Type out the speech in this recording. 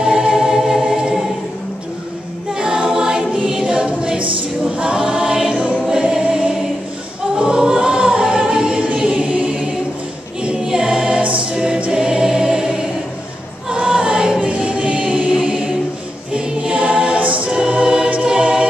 Now I need a place to hide away. Oh, I believe in yesterday. I believe in yesterday.